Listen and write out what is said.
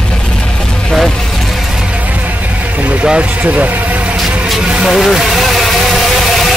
Okay. In regards to the motor.